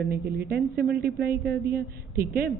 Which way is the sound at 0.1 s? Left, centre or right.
Right.